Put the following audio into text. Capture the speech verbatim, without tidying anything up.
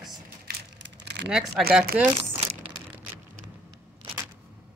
Next, I got this.